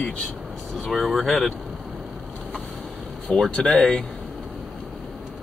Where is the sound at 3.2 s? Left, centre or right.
Centre.